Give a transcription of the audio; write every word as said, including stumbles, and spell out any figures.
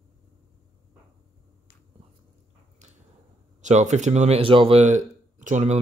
So fifty millimeters over two hundred millimeters.